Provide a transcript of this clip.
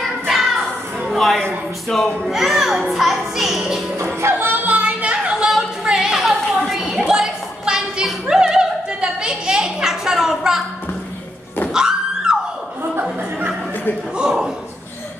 Why are you so rude? Ooh, touchy. Hello, Ina. Hello, Drake. Hello, Maureen. What a splendid room. Did the big egg hatch at all right? Oh!